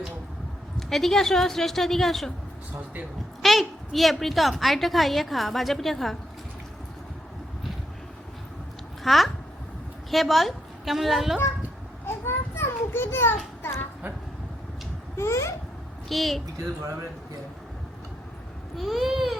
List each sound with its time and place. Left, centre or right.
0.8 s a woman's voice: centre
3.4 s a woman's voice: centre
9.0 s a woman's voice: centre
12.0 s a sound: left
15.1 s a child's voice: left
16.0 s a woman's voice: centre
18.8 s a woman's voice: centre